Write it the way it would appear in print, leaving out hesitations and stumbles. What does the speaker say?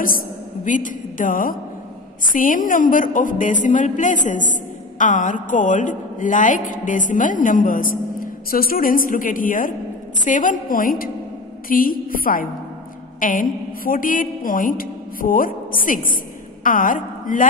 With the same number of decimal places are called like decimal numbers. So students, look at here, 7.35 and 48.46 are